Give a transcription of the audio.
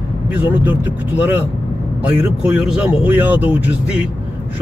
Biz onu dörtlü kutulara ayırıp koyuyoruz ama o yağ da ucuz değil. Şu